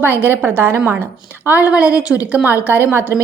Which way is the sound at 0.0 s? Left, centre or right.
Right.